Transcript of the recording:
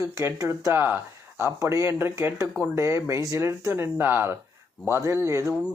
கேட்டுடுத்தா அப்படி என்று கேட்டுக்கொண்டே மெய்சிலிர்த்து நின்னார். பதில் எதுவும்.